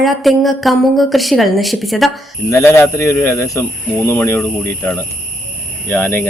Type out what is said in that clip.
തെങ്ങ്, കമുങ്ങ് കൃഷികൾ നശിപ്പിച്ചത്. ഇന്നലെ രാത്രി ഒരു ഏകദേശം 3 മണിയോട് കൂടിയിട്ടാണ് ഈ ആന.